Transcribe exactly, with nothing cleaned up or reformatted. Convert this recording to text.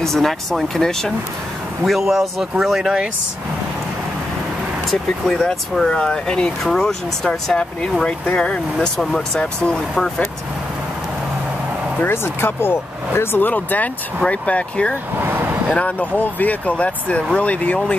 Is in excellent condition. Wheel wells look really nice. Typically that's where uh, any corrosion starts happening, right there, and this one looks absolutely perfect. There is a couple, there's a little dent right back here, and on the whole vehicle that's the, really the only